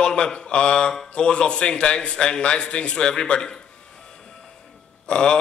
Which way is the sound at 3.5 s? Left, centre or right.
Centre.